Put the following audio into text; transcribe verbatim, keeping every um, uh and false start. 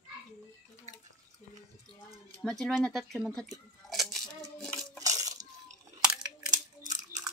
ꯃꯆꯤꯟ ꯂꯣꯏꯅ ꯇꯠꯈ꯭ꯔꯦ ꯃꯊꯛꯀꯤ꯫